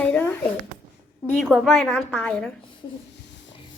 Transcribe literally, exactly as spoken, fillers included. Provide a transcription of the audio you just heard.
ได้ ดีกว่าว่ายน้ำตายนะ